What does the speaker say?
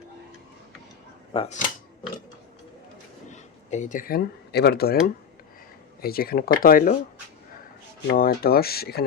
5। এই দেখেন, এবার ধরেন এই যে এখানে কত আইলো, 9 10, এখানে।